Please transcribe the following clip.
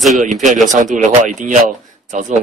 这个影片的流畅度的话，一定要找这种。